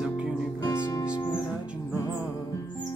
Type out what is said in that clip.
É o que o universo espera de nós.